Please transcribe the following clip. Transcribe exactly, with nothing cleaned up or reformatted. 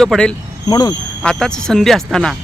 पडेल. म्हणून आताच संधी असताना.